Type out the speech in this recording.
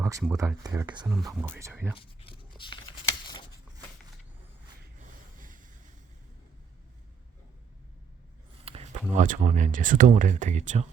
확신 못할 때 이렇게 쓰는 방법이죠. 그죠? 번호가 좋으면 이제 수동으로 해도 되겠죠.